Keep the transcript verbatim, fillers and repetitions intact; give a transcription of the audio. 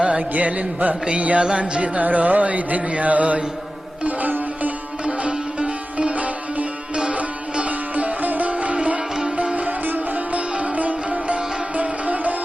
Gelin bakın yalancılar, oy dünya oy.